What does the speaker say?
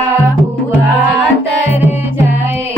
हुआ तर जाए।